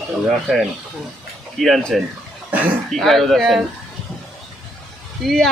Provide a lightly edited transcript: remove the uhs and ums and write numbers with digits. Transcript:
রোজা আছেন? কি রাঁধছেন? কি খায় রোজা আছেন? কি?